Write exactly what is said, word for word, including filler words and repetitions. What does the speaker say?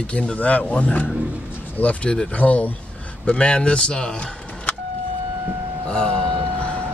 Into that one. I left it at home. But man, this uh, uh,